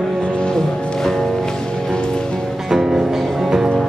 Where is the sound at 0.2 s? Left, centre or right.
Left.